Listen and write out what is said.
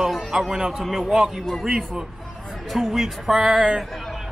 I went up to Milwaukee with Reefer 2 weeks prior.